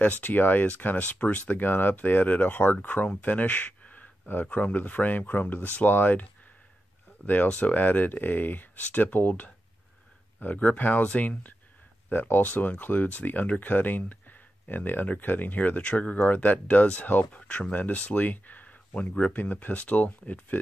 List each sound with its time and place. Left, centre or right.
0.0 s speech: left
7.2 s speech: left